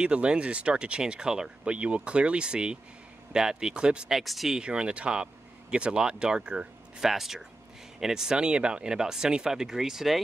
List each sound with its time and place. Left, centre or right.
0.0 s speech: centre
4.2 s speech: centre